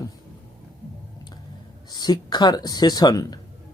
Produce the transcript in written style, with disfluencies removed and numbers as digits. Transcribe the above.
শিক্ষার সেশন।